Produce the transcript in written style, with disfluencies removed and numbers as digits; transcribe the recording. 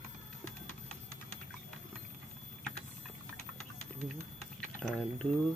Aduh.